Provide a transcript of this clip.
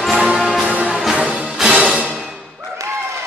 (no speech)